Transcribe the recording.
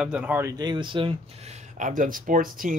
I've done Harley Davidson. I've done sports teams.